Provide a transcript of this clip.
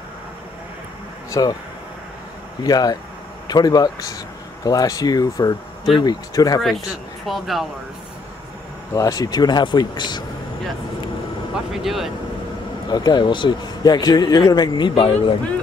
So you got 20 bucks to last you for 3 weeks, 2.5 weeks. $12. To last you 2.5 weeks. Yes. Watch me do it. Okay, we'll see. Yeah, because you're going to make me buy everything.